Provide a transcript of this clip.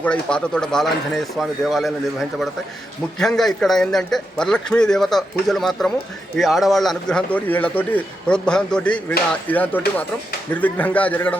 కూడా ఈ పాతతోట బాలాంజనేయ స్వామి దేవాలయంలో నిర్వహించబడతాయి. ముఖ్యంగా ఇక్కడ ఏంటంటే వరలక్ష్మీ దేవత పూజలు మాత్రము ఈ ఆడవాళ్ళ అనుగ్రహంతో, వీళ్ళతోటి ప్రోద్బలంతో, వీళ్ళ ఇదాంతో మాత్రం నిర్విఘ్నంగా జరగడం.